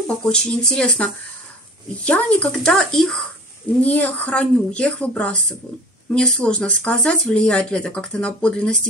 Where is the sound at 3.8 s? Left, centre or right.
Left.